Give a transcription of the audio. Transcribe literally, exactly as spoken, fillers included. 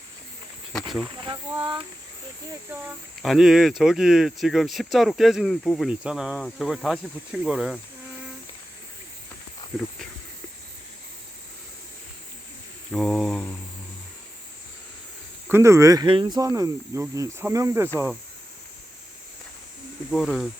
진짜? 뭐라고? 얘기해줘. 아니, 저기 지금 십자로 깨진 부분 있잖아. 저걸 다시 붙인 거래. 음. 이렇게. 어. 근데 왜 해인사는 여기 사명대사 이거를.